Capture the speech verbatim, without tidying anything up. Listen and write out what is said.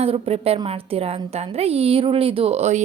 Prepare ಮಾಡ್ತೀರಾ ಅಂತ ಅಂದರೆ ಈ ಈರುಳ್ಳಿದು.